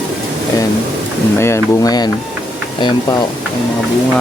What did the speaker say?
Ayan. Ayan, bunga yan. Ayan pa, oh. Ay, mga bunga.